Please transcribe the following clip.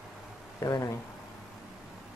จะไปไหน?